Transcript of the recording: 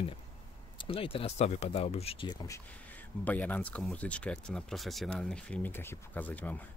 No i teraz co, wypadałoby wrzucić jakąś bajerancką muzyczkę, jak to na profesjonalnych filmikach, i pokazać wam